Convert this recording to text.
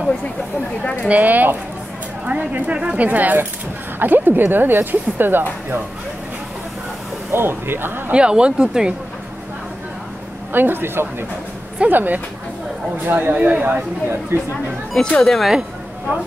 네. 아니요, 괜찮아요. 괜찮아요. Are they together? They are three sisters ah. Yeah. Oh, they are. Yeah, 1, 2, 3. What's the shop name? 세자매. Oh yeah. I think they are three siblings. It's three of them, right?